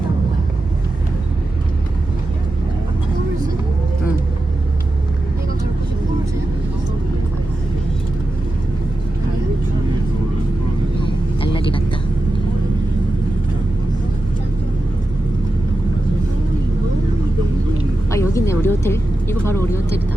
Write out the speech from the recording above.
나온 거야. 포르쉐? 응. 내가 갈 곳이 포르쉐야? 날라리 같다. 아, 여기네, 우리 호텔. 이거 바로 우리 호텔이다.